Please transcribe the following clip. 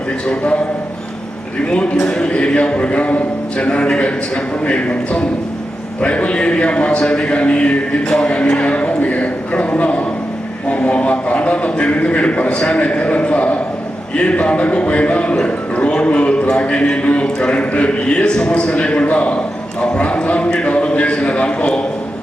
ప్రతి చోట remote rural area programme Chennareddy గారు ఇచ్చినప్పుడు నేను మొత్తం ట్రైబల్ ఏరియా మాచారి కానీ దిబ్బ కానీ ఎక్కడ ఉన్నా మా తాండాలో తిరిగితే మీరు పరిశాన్ అవుతారు. అట్లా ఏ తాండకు పోయినా రోడ్లు, త్రాగే నీళ్ళు, కరెంటు ఏ సమస్య లేకుండా ఆ ప్రాంతానికి డెవలప్ చేసిన దాంట్లో.